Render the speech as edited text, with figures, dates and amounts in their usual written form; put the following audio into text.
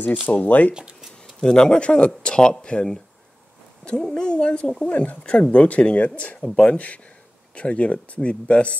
So light. And then I'm going to try the top pin. Don't know why this won't go in. I've tried rotating it a bunch. Try to give it the best.